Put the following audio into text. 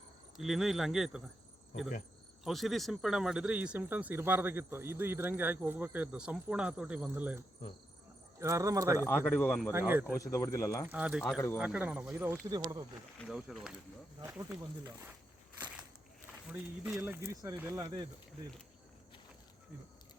ಇಲ್ಲಿನೂ ಇಲ್ಲಿ ಹಂಗೆ ಐತದ ಇದು. ಔಷಧಿ ಸಿಂಪಡಣೆ ಮಾಡಿದ್ರೆ ಈ ಸಿಂಪ್ಟಮ್ಸ್ ಇರಬಾರ್ದಾಗಿತ್ತು. ಇದು ಇದ್ರಂಗೆ ಹಾಕಿ ಹೋಗ್ಬೇಕಾಗಿತ್ತು. ಸಂಪೂರ್ಣ ಹತೋಟಿ ಬಂದಿಲ್ಲ ಇದು. ಇದು ಅರ್ಧಂಬರ್ಧ ಆಗೈತೆ. ಆ ಕಡೆಗೆ ಹೋಗೋಣ ಬರ್ರಿ. ಹಂಗೆ ಐತೆ. ಔಷಧ ಹೊಡೆದಿಲ್ಲಲ್ಲ. ಅದಕ್ಕೆ ಆ ಕಡೆಗೆ. ಆ ಕಡೆ ನೋಡಮ್ಮ, ಇದು ಔಷಧಿ ಹೊಡೆದದ್ದು ಇದು. ಇದು ಔಷಧ ಹೊಡೆದಿದ್ದು. ಇದು ಹತೋಟಿ ಬಂದಿಲ್ಲ ನೋಡಿ. ಇದು ಎಲ್ಲ ಗಿರಿ ಸರ್, ಇದೆಲ್ಲ ಅದೇ ಇದು, ಅದೇ ಇದು. ಇದು.